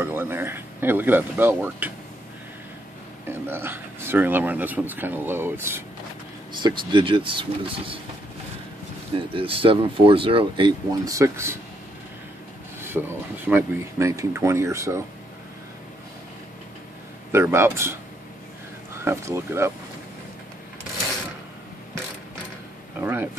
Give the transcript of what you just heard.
In there. Hey, look at that, the bell worked. And serial number on this one's kind of low. It's 6 digits. What is this? It is 740816. So this might be 1920 or so. Thereabouts. Have to look it up. All right.